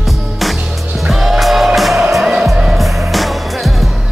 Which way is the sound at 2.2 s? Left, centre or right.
Centre.